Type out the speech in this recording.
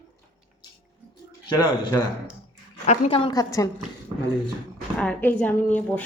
সেরা হয়েছে, সেরা। আপনি কেমন খাচ্ছেন? ভালো হয়েছে। আর এই যে আমি নিয়ে বসে।